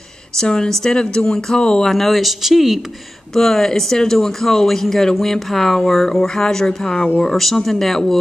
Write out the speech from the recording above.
So instead of doing coal, I know it's cheap, but instead of doing coal, we can go to wind power or hydropower or something that will